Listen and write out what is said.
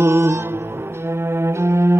(no speech)